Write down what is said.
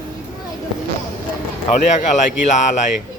เขาเรียกอะไรกีฬาอะไร